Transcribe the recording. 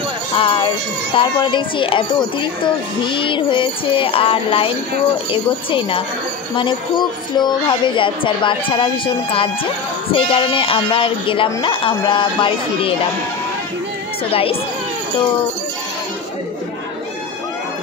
আর তারপরে দেখছি এত অতিরিক্ত ভিড় হয়েছে আর লাইন পুরো এগোচ্ছেই না, মানে খুব স্লোভাবে যাচ্ছে, আর বাচ্চারা ভীষণ কাঁদছে। সেই কারণে আমরা আর গেলাম না, আমরা বাড়ি ফিরে এলাম। সো গাইস, তো।